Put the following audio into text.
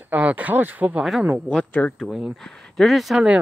College football, I don't know what they're doing. They're just on